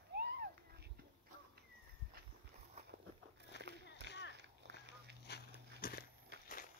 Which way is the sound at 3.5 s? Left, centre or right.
Left.